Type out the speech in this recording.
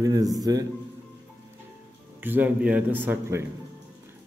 Evinizde güzel bir yerde saklayın.